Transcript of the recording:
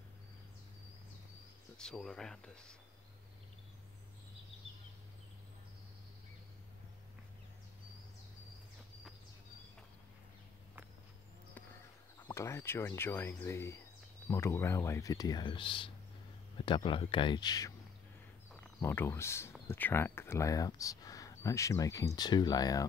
That's all around us. I'm glad you're enjoying the model railway videos, the 00 gauge models, the track, the layouts. I'm actually making two layouts.